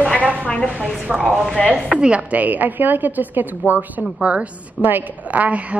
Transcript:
I got to find a place for all of this. This is the update. I feel like it just gets worse and worse.